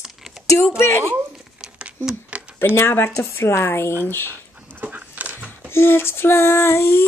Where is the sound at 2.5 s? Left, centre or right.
Left.